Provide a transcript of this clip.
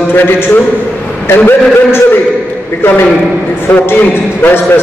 2022, and then eventually becoming the 14th Vice President.